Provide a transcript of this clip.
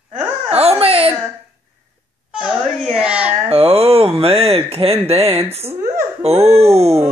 Oh man! Oh yeah. Oh man, can dance. Oh.